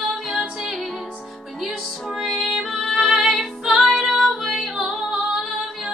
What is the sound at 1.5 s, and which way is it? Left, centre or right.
Music, centre.